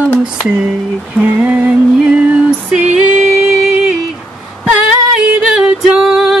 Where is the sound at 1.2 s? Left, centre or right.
Right.